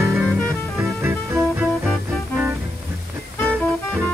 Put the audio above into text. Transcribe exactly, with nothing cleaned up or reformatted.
(no speech)